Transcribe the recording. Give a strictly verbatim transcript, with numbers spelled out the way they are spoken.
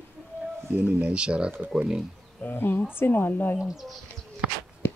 Yenu inaisha haraka kwa nini? Mm, si ni Waluhya.